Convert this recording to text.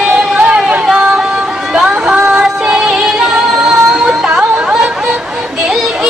कहाँ से लाऊं ताकत दिल की।